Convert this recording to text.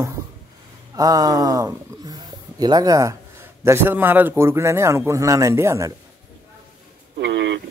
ఇలాగా దశరథ మహారాజు కొడుకునని అనుకుంటున్నానండి అన్నాడు.